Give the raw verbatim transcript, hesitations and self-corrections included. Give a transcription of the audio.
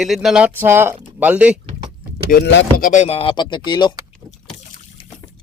Gilid na lahat sa balde. Yun lahat mga kabay, mga apat na kilo.